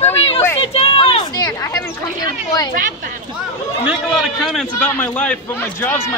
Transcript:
Blow you away. Understand, I haven't come here to play. You make a lot of comments about my life, about my jobs, my